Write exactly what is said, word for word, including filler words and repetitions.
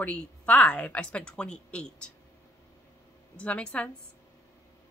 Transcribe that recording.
forty-five. I spent twenty-eight. Does that make sense?